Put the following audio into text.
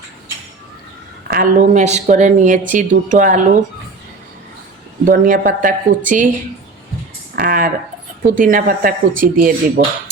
আলু ম্যাশ করে নিয়েছি, দুটো আলু, ধনিয়া পাতা কুচি আর পুদিনা পাতা কুচি দিয়ে দিব।